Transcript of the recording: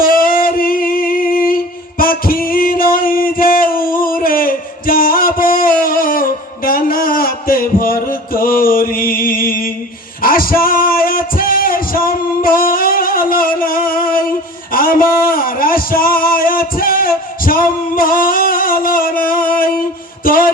করি, পাখি নই যে উড়ে যাব ডানাতে ভর করি। আশায় আছে সম্বল নাই, আমার আশায় আছে সম্বল নাই।